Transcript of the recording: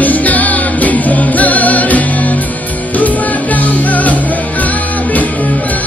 Sky keeps on turning. Ooh, I don't know where I'll be.